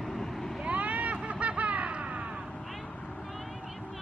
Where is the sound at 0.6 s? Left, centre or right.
Right.